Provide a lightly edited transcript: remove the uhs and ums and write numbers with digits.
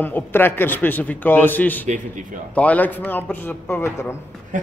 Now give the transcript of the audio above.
Op trekker spesifikasies. Definitief, ja. Daai lyk vir my amper soos 'n pivot rim.